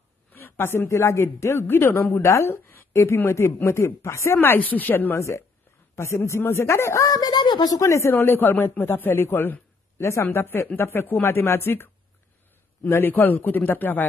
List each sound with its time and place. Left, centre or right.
0.3 s a woman's voice: left
5.1 s a woman's voice: left
7.8 s a man's voice: left